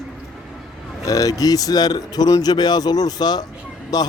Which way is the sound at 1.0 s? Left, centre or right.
Left.